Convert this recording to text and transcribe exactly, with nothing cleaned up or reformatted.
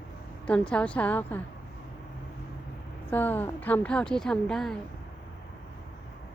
ตอนเช้าๆค่ะ ก็ทำเท่าที่ทำได้